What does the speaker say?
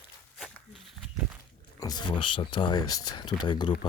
Zwłaszcza ta jest tutaj grupa.